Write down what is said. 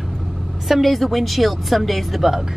Some days the windshield, some days the bug.